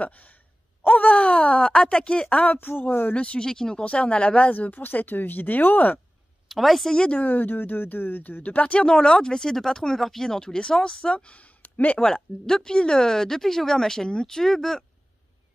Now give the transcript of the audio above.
On va attaquer pour le sujet qui nous concerne à la base pour cette vidéo. On va essayer de partir dans l'ordre, je vais essayer de pas trop m'éparpiller dans tous les sens. Mais voilà, depuis que j'ai ouvert ma chaîne YouTube,